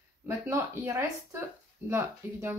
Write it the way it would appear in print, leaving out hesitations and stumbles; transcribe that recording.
Maintenant, il reste là, évidemment.